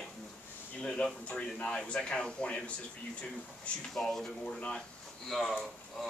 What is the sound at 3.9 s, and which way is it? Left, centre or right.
Speech, centre.